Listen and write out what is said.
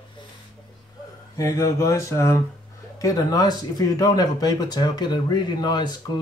Here you go, guys. Get a nice, if you don't have a paper towel, get a really nice